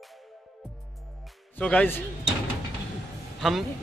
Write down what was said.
So guys हम।